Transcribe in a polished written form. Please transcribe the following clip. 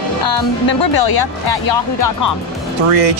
Memorabilia@yahoo.com. 3H